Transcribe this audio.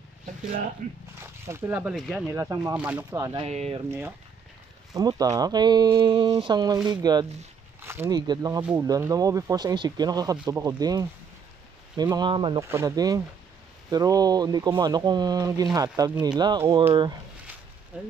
Tagpila baligya nila sang mga manok to anay, Romeo? Amo ta, kay sang nagligad lang nga bulan, damo before sa ECQ, nakakadto pa ko di. May mga manok pa na di. Pero hindi ko maano kung ginhatag nila or Ay,